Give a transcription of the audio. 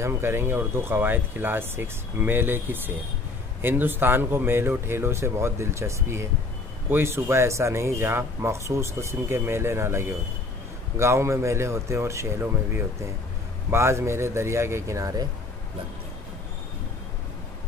हम करेंगे उर्दू क़वायद क्लास 6 मेले की सैर। हिंदुस्तान को मेलों ठेलों से बहुत दिलचस्पी है। कोई सूबा ऐसा नहीं जहाँ मखसूस किस्म के मेले ना लगे होते। गाँव में मेले होते हैं और शहरों में भी होते हैं। बाज़ मेले दरिया के किनारे लगते हैं।